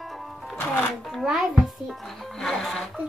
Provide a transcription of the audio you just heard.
So the driver's seat, and the